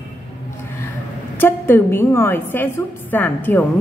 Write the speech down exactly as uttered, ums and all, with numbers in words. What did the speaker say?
Chất từ bí ngòi sẽ giúp giảm thiểu.